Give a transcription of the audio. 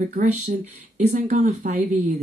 Aggression isn't going to favour you.